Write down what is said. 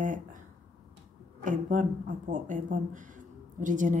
E bën apo e bën.